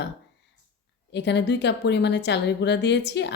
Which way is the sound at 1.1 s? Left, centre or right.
Left.